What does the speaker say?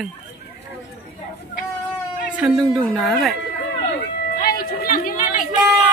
सान्दुं दुंना होबाय।